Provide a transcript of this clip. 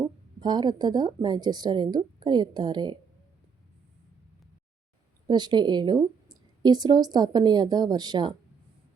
ಭಾರತದ ಮ್ಯಾಂಚೆಸ್ಟರ್ ಎಂದು ಕರೆಯುತ್ತಾರೆ. ಪ್ರಶ್ನೆ 7: ಇಸ್ರೋ ಸ್ಥಾಪನೆಯಾದ ವರ್ಷ?